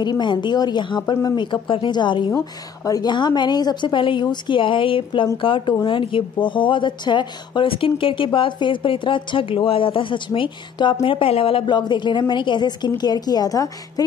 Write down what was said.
मेरी मेहंदी और यहाँ पर मैं मेकअप करने जा रही हूँ। और यहाँ मैंने सबसे पहले यूज़ किया है ये प्लम का टोनर, ये बहुत अच्छा है और स्किन केयर के बाद फेस पर इतना अच्छा ग्लो आ जाता है सच में। तो आप मेरा पहला वाला ब्लॉग देख लेना, मैंने कैसे स्किन केयर किया था। फिर।